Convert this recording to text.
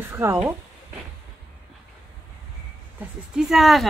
Frau, das ist die Sarah.